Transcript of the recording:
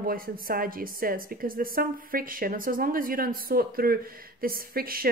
Voice inside you says, because there's some friction. And so as long as you don't sort through this friction